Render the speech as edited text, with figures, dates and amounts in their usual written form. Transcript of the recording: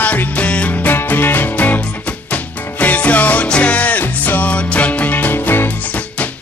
Here's your chance, so join me.